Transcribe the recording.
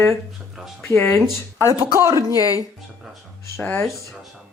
Przepraszam. 5, ale pokorniej. Przepraszam. 6. Przepraszam.